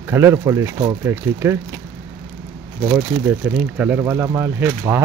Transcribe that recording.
Colourful stock है, ठीक है, बहुत ही बेहतरीन कलर वाला माल है। बाहर।